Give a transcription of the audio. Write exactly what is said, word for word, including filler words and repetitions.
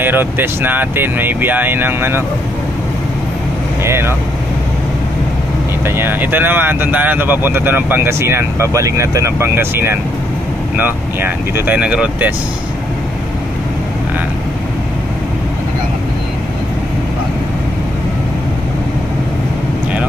Road test natin, may biyahe ng ano. Ayan, no. Kita niya. Ito naman, itong daan na to, papunta to ng Pangasinan. Pabalik na to ng Pangasinan. No? Yan, dito tayo nag road test. Ah. Ayan, no?